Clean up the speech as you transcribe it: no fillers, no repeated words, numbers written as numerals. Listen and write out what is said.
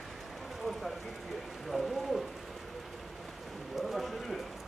Und dann geht's hier. Ja, gut. Ja, schön.